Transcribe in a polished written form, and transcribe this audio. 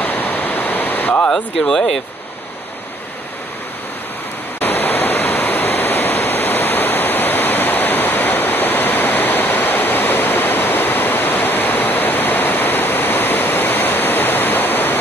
Oh, that was a good wave.